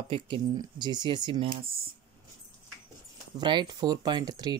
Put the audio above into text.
Topic in GCSE Maths. Write 4.3.